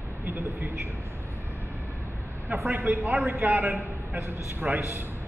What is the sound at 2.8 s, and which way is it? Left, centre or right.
A man's voice, right.